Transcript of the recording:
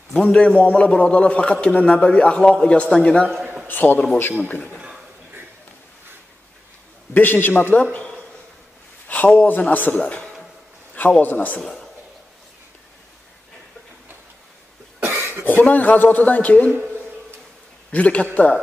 Bunday muomala birodarlar faqatgina nabaviy axloq egasidangina sodir bo'lishi mumkin edi. 5-matlab Havozin asrlari. Havozin asrlari. Hunayn g'azotidan keyin juda katta